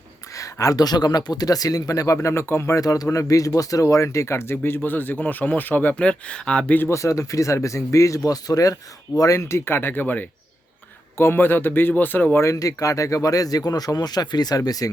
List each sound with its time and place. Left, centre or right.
0.6 s speech: left
2.1 s speech: left
2.8 s speech: left
6.0 s speech: centre
6.9 s speech: left
12.5 s speech: left